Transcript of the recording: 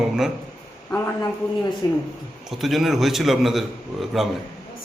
আপনার? আমার নাম পূর্ণিমা সেনগুপ্ত। কতজনের হয়েছিল আপনাদের গ্রামে?